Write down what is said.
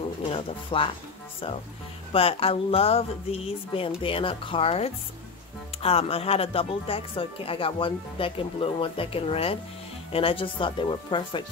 You know, the flap. So, but I love these bandana cards. I had a double deck, so I got one deck in blue and one deck in red, and I just thought they were perfect.